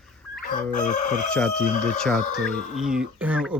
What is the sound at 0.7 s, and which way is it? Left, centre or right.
Chicken, left.